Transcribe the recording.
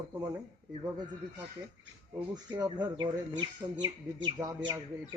বর্তমানে এইভাবে যদি থাকে অবশ্যই আপনার ঘরে লুজ সংযোগ, বিদ্যুৎ যাবে আসবে এটা।